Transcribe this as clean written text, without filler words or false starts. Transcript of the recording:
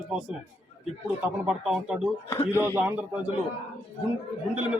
కోసం ఎప్పుడు తపన పడతా ఉంటాడు. ఈరోజు ఆంధ్ర ప్రజలు గుండెల మీద.